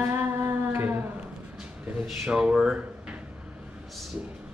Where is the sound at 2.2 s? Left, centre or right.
Right.